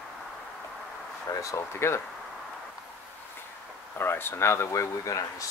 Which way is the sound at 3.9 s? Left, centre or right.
Left.